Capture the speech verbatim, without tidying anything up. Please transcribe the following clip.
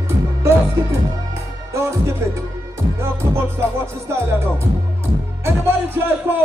Don't skip it. Don't skip it. You have too much song. Watch the style now. Anybody drive forward?